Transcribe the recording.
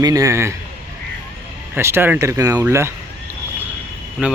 மீன் restaurant இருக்குங்க உள்ள. உணவு.